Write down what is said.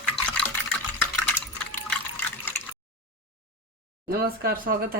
नमस्कार, स्वागत.